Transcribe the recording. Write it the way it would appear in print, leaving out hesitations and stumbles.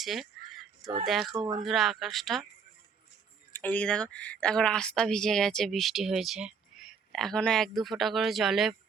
তো দেখো বন্ধুরা আকাশটা, এদিকে দেখো, দেখো রাস্তা ভিজে গেছে, বৃষ্টি হয়েছে। এখনো এক দু ফোঁটা করে জলে।